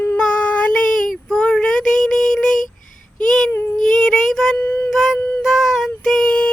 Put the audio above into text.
மாலை பொழுதினிலே என் இறைவன் வந்தான்.